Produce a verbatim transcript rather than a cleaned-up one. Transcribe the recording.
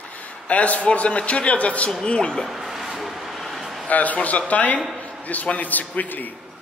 As for the material, that's wool. As for the time, this one it's quickly.